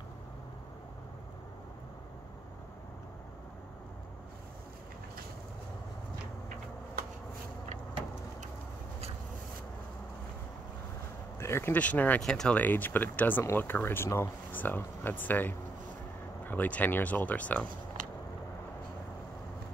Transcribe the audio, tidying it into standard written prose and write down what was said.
The air conditioner, I can't tell the age, but it doesn't look original, so I'd say probably 10 years old or so.